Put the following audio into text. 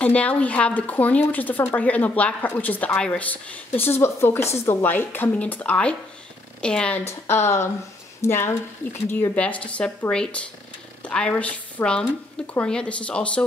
And now we have the cornea, which is the front part here, and the black part, which is the iris. This is what focuses the light coming into the eye. And now you can do your best to separate the iris from the cornea. This is also